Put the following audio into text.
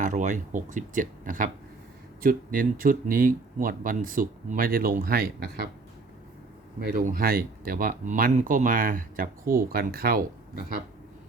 2567 นะครับ ชุดเน้นชุดนี้งวดวันศุกร์ไม่ได้ลงให้นะครับ ไม่ลงให้แต่ว่ามันก็มาจับคู่กันเข้านะครับ